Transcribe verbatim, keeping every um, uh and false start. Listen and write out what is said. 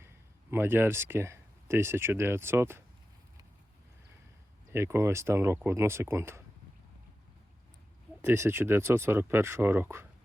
Мадярське тисяча дев'ятсот якогось там року, одну секунду. тисяча дев'ятсот сорок першого року.